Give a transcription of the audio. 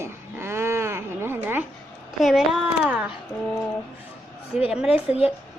เห็นไหมเห็นไหมเท่ไหมล่ะโอ้ ชีวิตยังไม่ได้ซื้อเยอะ